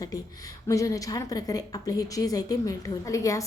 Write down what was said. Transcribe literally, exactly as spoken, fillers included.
म्हणजे ना छान प्रकारे आपलं हे चीज आहे ते मेल्ट होईल. खाली गॅस.